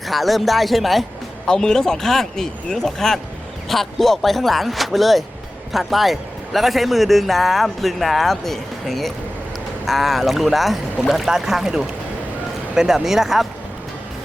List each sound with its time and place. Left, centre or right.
0.1 s speech: centre
1.5 s speech: centre